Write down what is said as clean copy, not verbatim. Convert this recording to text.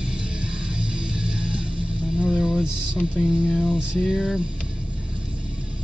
I know there was something else here.